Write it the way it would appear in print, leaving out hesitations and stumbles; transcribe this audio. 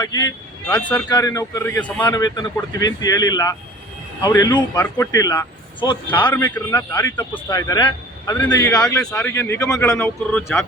ರಾಜ್ಯ ಸರ್ಕಾರಿ ನೌಕರರಿಗೆ ಸಮಾನ ವೇತನ ಕೊಡ್ತೀವಿ ಅಂತ ಹೇಳಿಲ್ಲ, ಅವರೆಲ್ಲೂ ಬರ್ಕೊಟ್ಟಿಲ್ಲ. ಸೊ ಕಾರ್ಮಿಕರನ್ನ ದಾರಿ ತಪ್ಪಿಸ್ತಾ ಇದ್ದಾರೆ. ಅದರಿಂದ ಈಗಾಗಲೇ ಸಾರಿಗೆ ನಿಗಮಗಳ ನೌಕರರು.